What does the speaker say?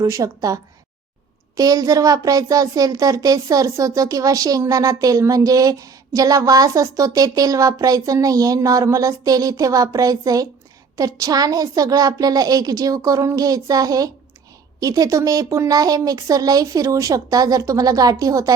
शकता. तेल जर वापरायचं असेल तर ते सरसोचं किंवा शेंगदाणा तेल, म्हणजे ज्याला वास असतो ते तेल वापरायचं नाही आहे, नॉर्मलच तेल इथे वापरायचं आहे. तर छान हे सगळं आपल्याला एकजीव करून घ्यायचं आहे. इथे तुम्ही पुन्हा हे मिक्सरलाही फिरवू शकता जर तुम्हाला गाठी होत.